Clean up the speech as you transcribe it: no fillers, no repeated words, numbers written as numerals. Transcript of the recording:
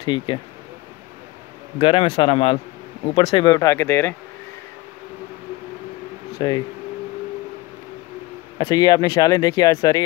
ठीक है, गर्म है सारा माल, ऊपर से भी उठा के दे रहे हैं। सही। अच्छा, ये आपने शालें देखी आज सारी।